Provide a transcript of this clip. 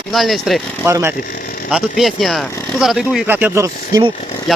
Фінальний штрих, пару метрів. А тут пісня. Ну, зараз дойду і краткий обзор зніму.